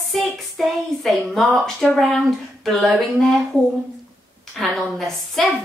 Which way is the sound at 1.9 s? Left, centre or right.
Centre.